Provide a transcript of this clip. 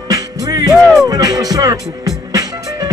Please open up the circle.